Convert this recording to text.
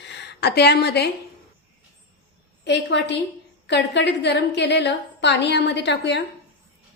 आता यामध्ये एक वाटी कडकडीत गरम केलेलं पाणी यामध्ये टाकूया.